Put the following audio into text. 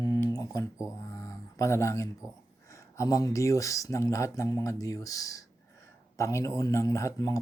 Panalangin po. Amang Diyos ng lahat ng mga Diyos, Panginoon ng lahat ng mga